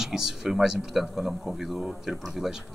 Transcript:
Acho que isso foi o mais importante quando ele me convidou, ter o privilégio de